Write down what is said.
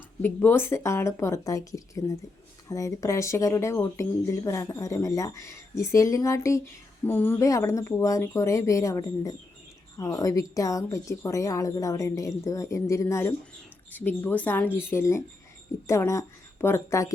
Big boss ആണ് പുറത്താക്കിയിരിക്കുന്നത്. അതായത് പ്രേക്ഷകരുടെ വോട്ടിംഗ് ഇതിൽ പ്രകാരമല്ല, ജിസേലിനെക്കാട്ടി മുമ്പേ അവിടെ നിന്ന് പോകാൻ കുറേ പേര് അവിടെ ഉണ്ട്. എവിക്റ്റ് ആകാൻ പറ്റിയ കുറേ ആളുകൾ അവിടെ ഉണ്ട്. എന്നിരുന്നാലും ബിഗ് ബോസ് ആണ് ജിസേലിനെ ഇത്തവണ പുറത്താക്കി.